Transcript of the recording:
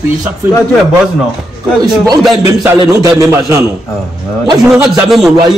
Payer chaque fin. Toi, tu es boss, non? Je suis bon, on gagne même salaire, on gagne même argent, non? Ah, moi, je ne rate jamais mon loyer.